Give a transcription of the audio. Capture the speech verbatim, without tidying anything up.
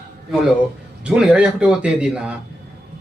లో జూన్ ఇరవై ఒకటవ తేదీన.